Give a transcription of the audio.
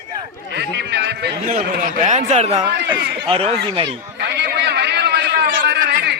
Dance ஆடுதான் Rousey மாதிரி.